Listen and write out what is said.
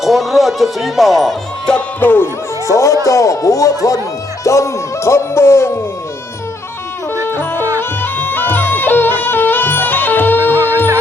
ครราชสีมา จัดโดยสจบัวพันธ์จันทร์คำบง